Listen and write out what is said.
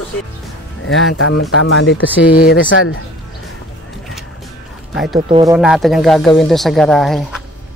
Ayan, tama-tama dito si Rizal. Ay, tuturo natin yung gagawin doon sa garahe.